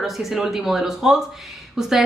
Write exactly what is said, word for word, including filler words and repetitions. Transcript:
Pero sí es el último de los hauls. Ustedes